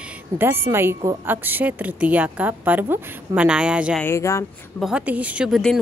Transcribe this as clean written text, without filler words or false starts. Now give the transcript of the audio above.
10 मई को अक्षय तृतीया का पर्व मनाया जाएगा। बहुत ही शुभ दिन।